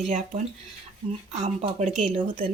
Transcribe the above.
जे आपण आम पापड केलं होतं.